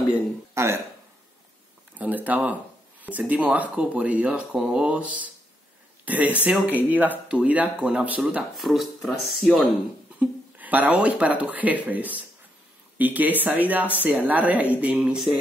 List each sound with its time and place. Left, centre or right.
0.6 s speech: right
2.0 s speech: right
4.6 s speech: centre
4.8 s speech: centre
8.5 s speech: centre
10.1 s speech: centre